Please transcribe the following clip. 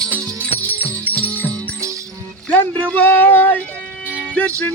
சென்று போய்.